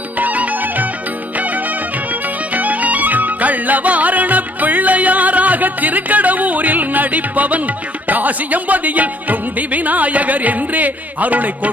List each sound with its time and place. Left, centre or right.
0.2 s music: right
2.5 s music: right
8.1 s speech: right